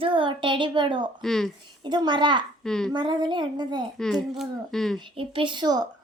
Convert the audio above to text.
ಇದು ಟೆಡಿ ಬೇಡು. ಇದು ಮರ. ಮರದಲ್ಲಿ ಹಣ್ಣದೆ, ತಿನ್ಬೋದು. ಈ ಪಿಸ್ಸು.